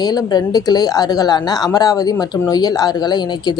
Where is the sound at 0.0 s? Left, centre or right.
Centre.